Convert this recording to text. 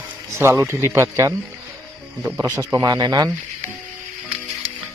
Selalu dilibatkan untuk proses pemanenan.